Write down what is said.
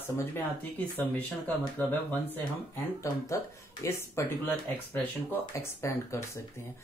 समझ में आती है कि समेशन का मतलब है 1 से हम n term तक इस पर्टिकुलर एक्सप्रेशन को एक्सपेंड कर सकते हैं।